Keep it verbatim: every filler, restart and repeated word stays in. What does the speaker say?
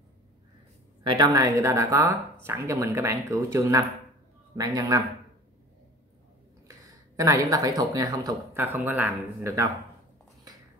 Rồi trong này người ta đã có sẵn cho mình cái bảng cửu chương năm, bảng nhân năm. Cái này chúng ta phải thuộc nha, không thuộc ta không có làm được đâu.